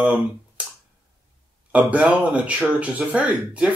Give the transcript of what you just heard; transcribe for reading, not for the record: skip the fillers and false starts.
A bell in a church is a very different.